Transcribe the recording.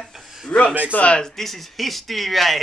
Rock stars, this is history right.